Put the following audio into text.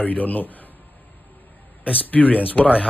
Or no. Experience, what I